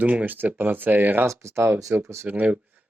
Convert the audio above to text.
Думали, що це панацея. Раз поставив, все, просверлив.